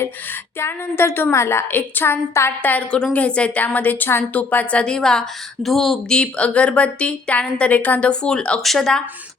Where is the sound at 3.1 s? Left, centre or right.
Left; by 5.9 s centre.